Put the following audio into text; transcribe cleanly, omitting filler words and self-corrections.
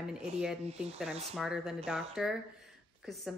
I'm an idiot and think that I'm smarter than a doctor, because